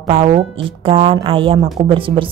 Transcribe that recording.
Pauk, ikan, ayam aku bersih-bersih.